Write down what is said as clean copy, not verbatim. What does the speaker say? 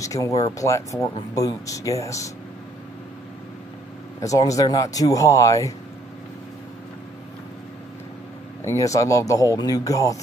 Can wear platform boots, yes. As long as they're not too high. And yes, I love the whole new goth.